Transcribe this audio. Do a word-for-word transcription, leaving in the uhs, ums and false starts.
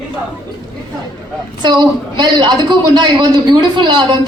So well, ಅದಕ್ಕೂ ಮುನ್ನ ಈ ಒಂದು ಬ್ಯೂಟಿಫುಲ್ ಆದಂತ.